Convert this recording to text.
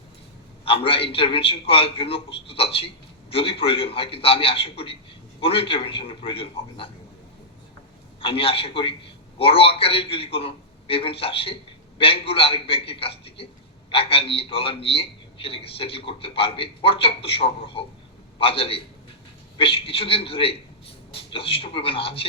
আমরা ইন্টারভেনশন করার জন্য প্রস্তুত আছি যদি প্রয়োজন হয়, কিন্তু আমি আশা করি কোনো ইন্টারভেনশনের প্রয়োজন হবে না। আমি আশা করি বড় আকারের যদি কোনো পেমেন্টস আসে, ব্যাংকগুলো আরেক ব্যাংকের কাছ থেকে টাকা নিয়ে, ডলার নিয়ে সেটাকে সেটেল করতে পারবে। পর্যাপ্ত সরবরাহ বাজারে বেশ কিছুদিন ধরে যথেষ্ট পরিমাণে আছে।